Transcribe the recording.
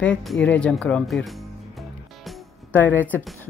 5 i ređan krompir. Taj recept